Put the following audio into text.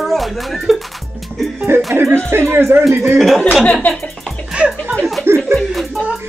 Edgar's 10 years early, dude.